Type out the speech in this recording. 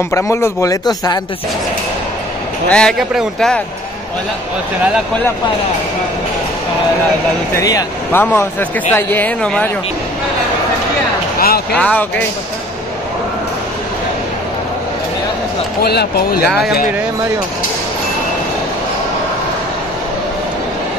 Compramos los boletos antes. Hay que preguntar. O será la cola para la dulcería. Vamos, es que está lleno, Mario. Ah, ok. Ah, ok. La cola, Paul. Ya miré, Mario.